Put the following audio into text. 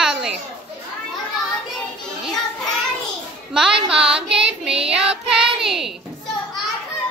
Loudly. My mom gave me a penny. My mom gave me a penny. So I could